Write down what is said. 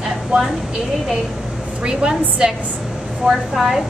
At 1-888-316-45.